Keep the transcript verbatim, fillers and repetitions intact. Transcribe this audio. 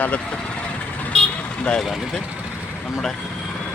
കാലത്ത് ഉണ്ടായതാണിത്. നമ്മുടെ.